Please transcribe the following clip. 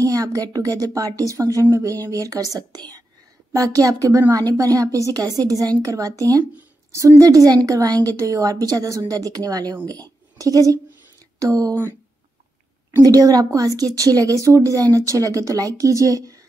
हैं, आप get together parties function में वेयर कर सकते हैं। बाकी आपके बनवाने पर है, आप इसे कैसे डिज़ाइन करवाते हैं। सुंदर डिज़ाइन करवाएंगे तो ये और भी ज़्यादा सुंदर दिखने वाले होंगे। ठीक है जी। तो वीडियो अगर आपको आज की अच्छी लगे, सूट डिज़ाइन अच्छे लगे तो लाइक कीजिए।